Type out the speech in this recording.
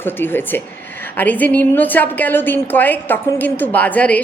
ক্ষতি হয়েছে। আর এই যে নিম্নচাপ গেল দিন কয়েক, তখন কিন্তু বাজারে